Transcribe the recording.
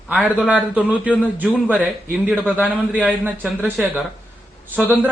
1991 June വരെ ഇന്ത്യയുടെ പ്രധാനമന്ത്രിയായിരുന്ന ചന്ദ്രശേഖർ സ്വതന്ത്ര